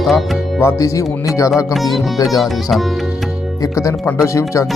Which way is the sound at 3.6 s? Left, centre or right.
Left.